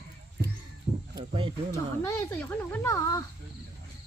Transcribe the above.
Quay chú nó. Nó giờ có nó.